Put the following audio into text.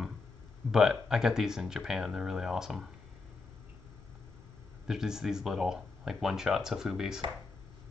But I got these in Japan. They're really awesome. There's just these little like one-shot sofubis.